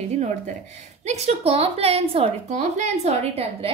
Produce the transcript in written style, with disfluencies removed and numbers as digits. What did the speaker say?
ಹೇಳಿ ನೋಡ್ತಾರೆ. Next compliance audit. Compliance audit ಅಂದರೆ